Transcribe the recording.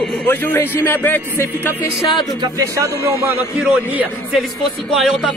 Hoje o regime é aberto, cê fica fechado. Fica fechado, meu mano, que ironia. Se eles fossem igual eu, tava